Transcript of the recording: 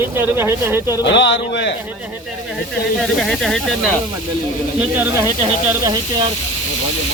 70 રૂપિયા, 70, 70 રૂપિયા. હલો, હારું હે. 70, 70 રૂપિયા, 70, 70 રૂપિયા, 70, 70 ના 70 રૂપિયા, 70, 70 રૂપિયા, 70.